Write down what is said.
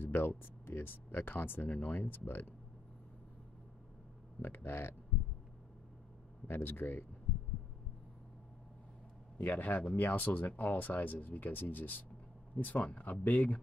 Belt is a constant annoyance, but look at that. That is great. You gotta have the Meowscles in all sizes because he's fun. A big